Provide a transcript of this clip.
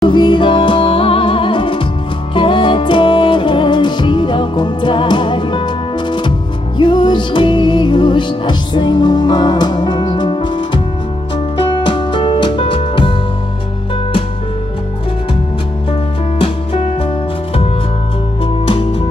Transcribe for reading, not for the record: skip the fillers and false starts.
Duvidar que a terra gira ao contrário e os rios nascem no mar.